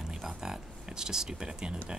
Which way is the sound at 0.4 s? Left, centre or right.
Centre.